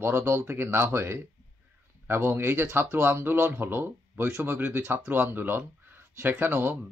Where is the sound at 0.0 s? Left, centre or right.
Right.